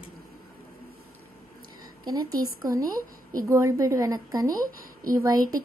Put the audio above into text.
ఓకేనా? తీసుకొని ఈ గోల్డ్ బీడ్ వెనక్కని ఈ వైట్.